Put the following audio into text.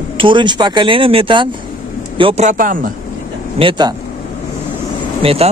To'rtinchi поколение metan yo propanmi? Metan. Metan.